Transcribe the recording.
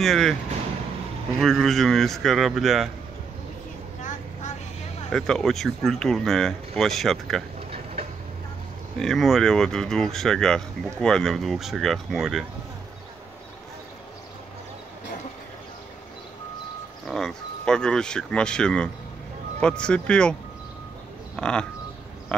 Выгруженные из корабля. Это очень культурная площадка. И море вот в двух шагах, буквально в двух шагах море. Вот, погрузчик машину подцепил.